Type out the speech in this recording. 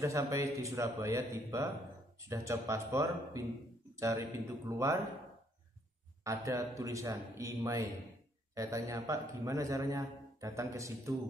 Sudah sampai di Surabaya, tiba, sudah cop paspor, cari pintu keluar, ada tulisan IMEI. Saya tanya, Pak, gimana caranya datang ke situ?